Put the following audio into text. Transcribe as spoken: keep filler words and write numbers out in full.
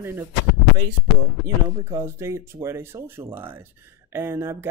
Into Facebook, you know, because they, it's where they socialize. And I've got